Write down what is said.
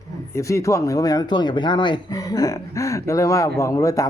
เอฟซีท่วงนี่ว่าเป็นหยังท่วงอย่าไปฮานอย ก็เลยว่าบอกมาเลยตาม